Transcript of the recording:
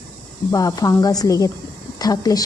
বা ফাঙ্গাস লেগে থাকলে।